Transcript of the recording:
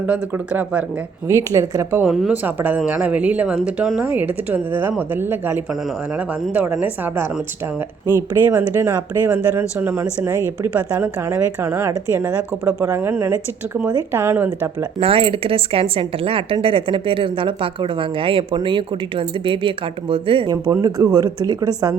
கொண்டு வந்து கொடுக்குறா பாருங்க. வீட்டில் இருக்கிறப்ப ஒன்றும் சாப்பிடாதுங்க. ஆனால் வெளியில் வந்துட்டோம்னா எடுத்துகிட்டு வந்ததை தான் முதல்ல காலி பண்ணணும். அதனால் வந்த உடனே சாப்பிட ஆரம்பிச்சிட்டாங்க. நீ இப்படியே வந்துட்டு நான் அப்படியே வந்துடுறேன்னு சொன்ன மனுஷனை எப்படி பார்த்தாலும் காணவே காணோம். அடுத்து என்னதான் கூப்பிட போகிறாங்கன்னு நினச்சிட்டு இருக்கும் போதே டான்னு வந்துட்டாப்புல. நான் எடுக்கிற ஸ்கேன் சென்டரில் அட்டெண்டர் எத்தனை பேர் இருந்தாலும் பார்க்க விடுவாங்க. என் பொண்ணையும் கூட்டிகிட்டு வந்து பேபியை காட்டும்போது என் பொண்ணுக்கு ஒரு துளி கூட.